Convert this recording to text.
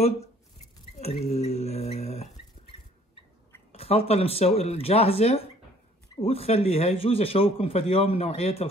الخلطة الجاهزة وتخليها. يجوز اشوفكم فد يوم نوعية.